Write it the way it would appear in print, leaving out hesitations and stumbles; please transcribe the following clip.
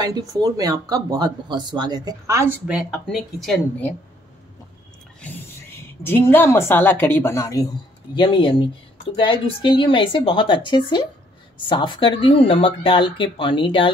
24 में आपका बहुत बहुत स्वागत है। आज मैं अपने किचन में झींगा मसाला करी बना रही हूँ, यमी यमी। तो गाइस उसके लिए मैं इसे बहुत अच्छे से साफ कर दी हूँ, नमक डाल के, पानी डाल।